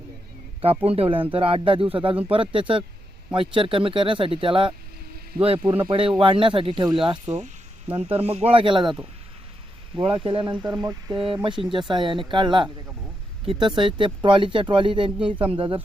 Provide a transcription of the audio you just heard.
कापून ठेवल्यानंतर 8-10 दिवसात अजून परत त्याचं मॉइश्चर कमी करण्यासाठी त्याला जो आहे पूर्णपणे वाढण्यासाठी ठेवलेला असतो. नंतर मग गोळा केला जातो. गोळा केल्यानंतर मग ते मशीनच्या सहाय्याने काढला की तसंच ते ट्रॉलीच्या ट्रॉली त्यांनी समजा जर.